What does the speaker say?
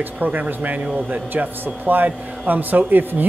Programmer's Manual that Jeff supplied. So if you